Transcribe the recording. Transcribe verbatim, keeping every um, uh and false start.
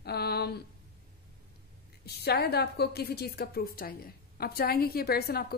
शायद आपको किसी चीज का प्रूफ चाहिए। आप चाहेंगे कि ये पर्सन आपको।